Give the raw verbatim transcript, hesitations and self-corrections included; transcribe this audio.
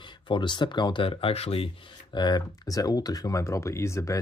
For the step counter, actually, uh, the Ultrahuman probably is the best.